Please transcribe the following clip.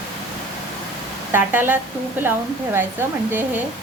ताटाला तूप लावून ठेवायचं, म्हणजे हे.